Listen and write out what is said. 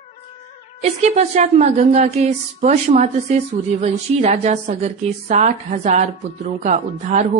इसके पश्चात मां गंगा के स्पर्श मात्र से सूर्यवंशी राजा सगर के 60,000 पुत्रों का उद्धार हो।